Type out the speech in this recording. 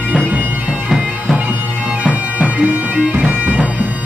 (no speech)